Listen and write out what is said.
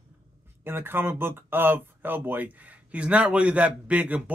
In the comic book of Hellboy, he's not really that big and